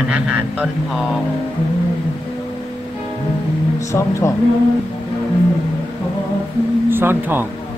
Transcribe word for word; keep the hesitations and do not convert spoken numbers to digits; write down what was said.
อาหารต้นทอง Songtong. Sontong.